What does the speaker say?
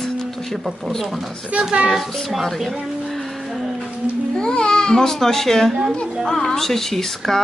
To się po polsku nazywa. Jezus Maria. Mocno się przyciska.